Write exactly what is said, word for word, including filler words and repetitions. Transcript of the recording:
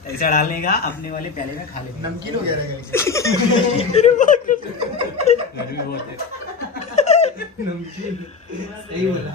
ऐसा डालने का, अपने वाले प्याले में खा लेने. नमकीन हो गया रहेगा. गर्मी बहुत है. नमकीन सही बोला.